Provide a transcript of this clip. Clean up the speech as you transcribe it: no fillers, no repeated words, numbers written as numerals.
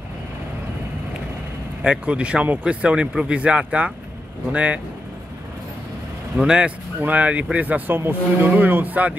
Ecco, diciamo, questa è un'improvvisata, non è una ripresa Sommo Studio, lui non sa di